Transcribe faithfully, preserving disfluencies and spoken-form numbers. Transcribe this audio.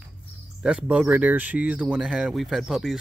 That's Bug right there. She's the one that had, we've had puppies.